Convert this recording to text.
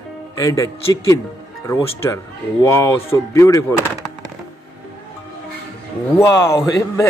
And a chicken roaster. Wow, so beautiful. Wow,